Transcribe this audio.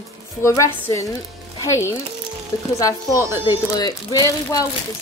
fluorescent paint because I thought that they'd work really well with this.